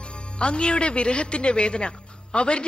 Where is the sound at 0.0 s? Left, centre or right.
Left.